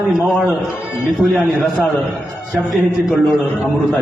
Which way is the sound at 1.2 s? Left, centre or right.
Centre.